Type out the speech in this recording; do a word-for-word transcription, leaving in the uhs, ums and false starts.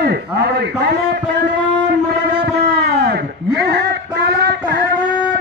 हाँ भाई। काला पहलवान मुरादाबाद। ये है काला पहलवान।